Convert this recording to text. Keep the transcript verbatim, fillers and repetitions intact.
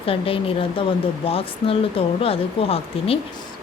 Contain ಇರೋಂಥ ಒಂದು ಬಾಕ್ಸ್ನಲ್ಲೂ ತೊಗೊಂಡು ಅದಕ್ಕೂ ಹಾಕ್ತೀನಿ.